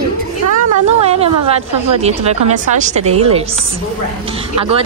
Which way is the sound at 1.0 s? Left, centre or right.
Centre.